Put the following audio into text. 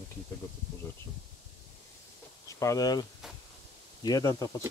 I tego typu rzeczy. Szpadel. Jeden to